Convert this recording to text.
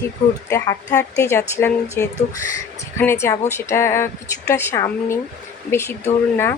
ঘুরতে। হাঁটতে হাঁটতেই যাচ্ছিলাম, যেহেতু যেখানে যাব সেটা কিছুটা সামনেই, বেশি দূর না।